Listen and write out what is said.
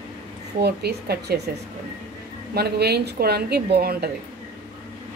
4 piece cut చేసేసుకోండి, మనకు వేయించుకోవడానికి బాగుంటుంది.